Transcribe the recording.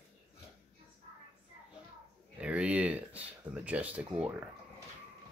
There he is, the majestic water.